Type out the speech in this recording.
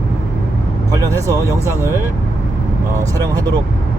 관련해서 영상을 촬영하도록.